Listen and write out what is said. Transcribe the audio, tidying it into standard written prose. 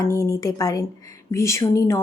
বানিয়ে নিতে পারেন। ভীষণই।